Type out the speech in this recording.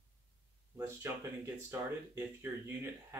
Let's jump in and get started. If your unit